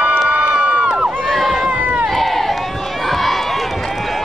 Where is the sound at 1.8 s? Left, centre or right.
Right.